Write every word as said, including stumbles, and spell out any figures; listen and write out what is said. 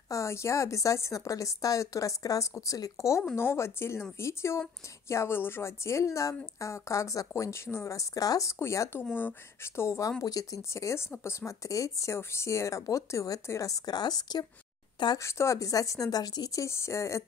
Я обязательно пролистаю эту раскраску целиком, но в отдельном видео. Я выложу отдельно, как законченную раскраску. Я думаю, что вам будет интересно посмотреть все работы в этой раскраске. Так что обязательно дождитесь.